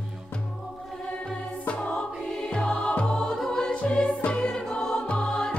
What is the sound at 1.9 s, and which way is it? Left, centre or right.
Music, centre.